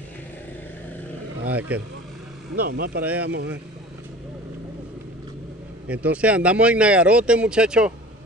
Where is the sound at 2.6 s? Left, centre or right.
Right.